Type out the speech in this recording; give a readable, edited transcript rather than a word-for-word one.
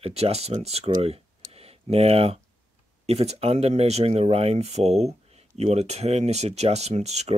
Adjustment screw. Now, if it's under measuring the rainfall, you want to turn this adjustment screw.